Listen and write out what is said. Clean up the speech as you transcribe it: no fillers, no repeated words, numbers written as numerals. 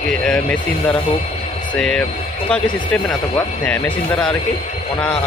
ᱢᱮᱥᱤᱱ ᱫᱟᱨᱟ ᱦᱳᱠ ᱥᱮ ᱚᱱᱠᱟ ᱜᱮ ᱥᱤᱥᱴᱮᱢ ᱢᱮᱱᱟᱜ ᱛᱟᱠᱚᱣᱟ, ᱦᱮᱸ, ᱢᱮᱥᱤᱱ ᱫᱟᱨᱟ ᱟᱨᱠᱤ ᱚᱱᱟ।